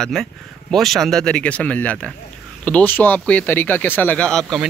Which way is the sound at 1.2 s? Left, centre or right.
Centre.